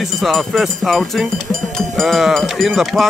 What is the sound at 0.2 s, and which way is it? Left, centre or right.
Speech, centre.